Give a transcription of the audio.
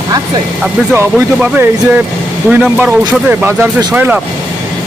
আছে। আপনি যে অবৈধভাবে এই যে 2 নম্বর ঔষধে বাজার যে সয়লাভ,